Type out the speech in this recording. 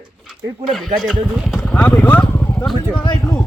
એ કોને ભેગા થયો તું? હા ભાઈ હો, તમે કાકા એટલું.